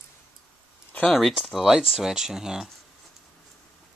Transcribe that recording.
I'm trying to reach the light switch in here.